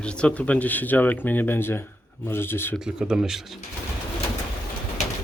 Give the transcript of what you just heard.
Co tu będzie się działo, jak mnie nie będzie, możecie się tylko domyśleć.